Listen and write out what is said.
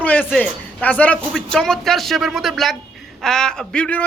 রয়েছে। তাছাড়া খুবই চমৎকার শেপের মধ্যে ব্ল্যাক বিউটি।